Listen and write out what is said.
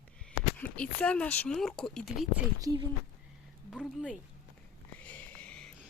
І це наш Мурко, і дивіться, який він брудний.